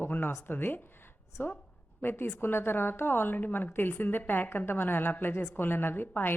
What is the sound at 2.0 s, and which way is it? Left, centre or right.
A woman's voice, left.